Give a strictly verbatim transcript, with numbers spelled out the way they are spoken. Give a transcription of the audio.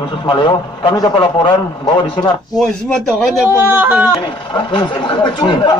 Khusus Maleo, kami dapat laporan bahwa di sini. Wah, semua tahu kan dia panggil polisi. Ini. Saya bukan pencuri, Pak.